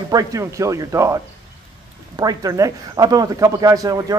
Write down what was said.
You break through and kill your dog. Break their neck. I've been with a couple guys that were